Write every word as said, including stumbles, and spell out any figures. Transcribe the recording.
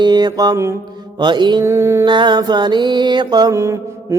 وإنا فريقا.